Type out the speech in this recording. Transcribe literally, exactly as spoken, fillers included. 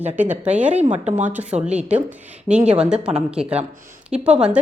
இல்லாட்டி இந்த பெயரை மட்டுமாச்சும் சொல்லிட்டு நீங்கள் வந்து பணம் கேட்கலாம். இப்போ வந்து.